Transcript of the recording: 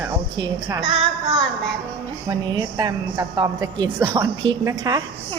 โอเคค่ะ รอก่อนแบบนี้นะ วันนี้แตมกับตอมจะกินซอสพริกนะคะ